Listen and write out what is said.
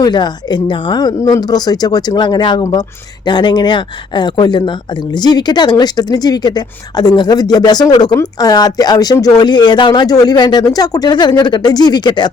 എന്നാ നൊന്ത് പ്രസവിച്ച കൊച്ചുങ്ങൾ അങ്ങനെ ആകുമ്പോൾ ഞാനെങ്ങനെയാ കൊല്ലുന്ന? അതുങ്ങൾ ജീവിക്കട്ടെ, അതുങ്ങൾ ഇഷ്ടത്തിന് ജീവിക്കട്ടെ, അതുങ്ങൾക്ക് വിദ്യാഭ്യാസം കൊടുക്കും, അത്യാവശ്യം ജോലി ഏതാണ് ആ ജോലി വേണ്ടതെന്ന് വെച്ചാൽ ആ കുട്ടികളെ തിരഞ്ഞെടുക്കട്ടെ, ജീവിക്കട്ടെ.